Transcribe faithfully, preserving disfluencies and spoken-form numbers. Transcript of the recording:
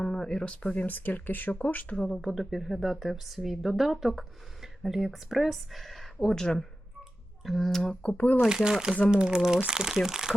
І розповім, скільки що коштувало, буду підглядати в свій додаток AliExpress. Отже, купила я, замовила ось такі.